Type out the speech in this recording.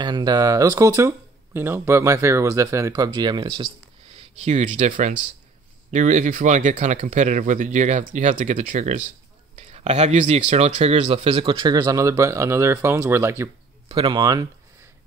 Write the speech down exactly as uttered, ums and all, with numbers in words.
And uh, it was cool too, you know. But my favorite was definitely P U B G. I mean, it's just huge difference. You, if you want to get kinda competitive with it, you have you have to get the triggers. I have used the external triggers, the physical triggers on other on other phones where like you put them on.